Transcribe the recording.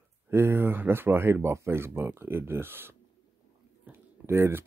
Yeah, that's what I hate about Facebook. They just